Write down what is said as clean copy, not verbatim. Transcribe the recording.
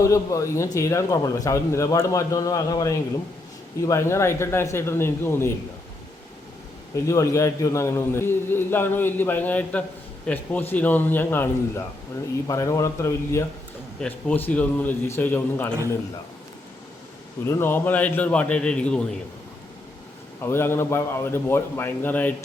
ഒരു ഇങ്ങനെ ചെയ്താലും കുഴപ്പമില്ല. പക്ഷെ അവർ നിലപാട് മാറ്റണമെന്ന് അങ്ങനെ പറയുമെങ്കിലും ഈ ഭയങ്കര ഐറ്റം ഡാൻസ് ആയിട്ടൊന്നും എനിക്ക് തോന്നിയില്ല. വലിയ വൾഗാരിറ്റി ഒന്നും അങ്ങനെ ഒന്നും ഇല്ല. അങ്ങനെ വലിയ ഭയങ്കരമായിട്ട് എക്സ്പോസ് ചെയ്യണമെന്ന് ഞാൻ കാണുന്നില്ല. ഈ പറയുന്ന പോലെ അത്ര വലിയ എക്സ്പോസ് ചെയ്തൊന്നും രജിസ്റ്റർ ചെയ്തൊന്നും കാണിക്കുന്നില്ല. ഒരു നോർമലായിട്ടുള്ളൊരു പാട്ടായിട്ട് എനിക്ക് തോന്നിയിരിക്കുന്നത്. അവരങ്ങനെ അവർ ഭയങ്കരമായിട്ട്.